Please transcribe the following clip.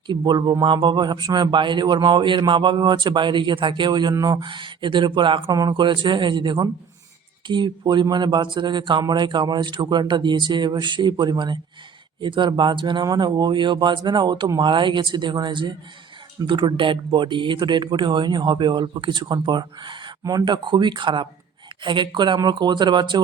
কি বলবো, মা বাবা সবসময় বাইরে, এর মা বাবা হচ্ছে বাইরে গিয়ে থাকে, ওই জন্য এদের উপর আক্রমণ করেছে। এই যে দেখুন কি পরিমাণে বাচ্চাটাকে কামড়ায় কামড়ায় ঠুকরানটা দিয়েছে, এবার সেই পরিমাণে। এ তো আর বাঁচবে না, মানে এও বাঁচবে না, ও তো মারাই গেছে। দেখুন এই যে দুটো ডেড বডি, এই তো ডেড বডি হয়নি, হবে অল্প কিছুক্ষণ পর। মনটা খুবই খারাপ। এক এক করে আমরা কবুতরের বাচ্চা।